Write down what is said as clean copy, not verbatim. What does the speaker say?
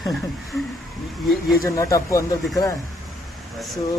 ये जो नट आपको अंदर दिख रहा है, सो।